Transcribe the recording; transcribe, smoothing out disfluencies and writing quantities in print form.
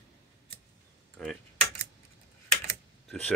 Right. 2